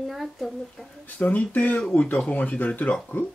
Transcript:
なって思ったよ。下に手置いた方が左手楽？